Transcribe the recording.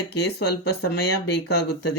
ಸ್ವಲ್ಪ ಸಮಯ ಬೇಕಾಗುತ್ತದೆ.